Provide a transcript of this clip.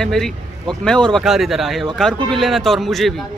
मेरी मैं और वकार इधर आए हैं, वकार को भी लेना था और मुझे भी।